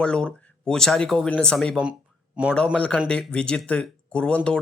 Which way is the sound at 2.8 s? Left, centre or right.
Left.